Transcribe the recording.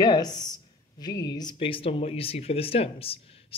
Guess these based on what you see for the stems.